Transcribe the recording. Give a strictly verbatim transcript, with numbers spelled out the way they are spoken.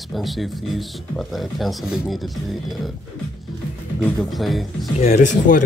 Expensive fees, but I canceled immediately the Google Play. Yeah, this is why the